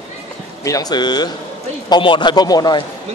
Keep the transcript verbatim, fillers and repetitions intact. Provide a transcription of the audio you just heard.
มีหนังสือ โปรโมทหน่อยโปรโมทหน่อย